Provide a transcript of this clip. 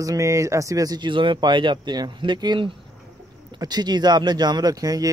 में ऐसी वैसी चीज़ों में पाए जाते हैं। लेकिन अच्छी चीज़ है, आपने जानवर रखे हैं। ये।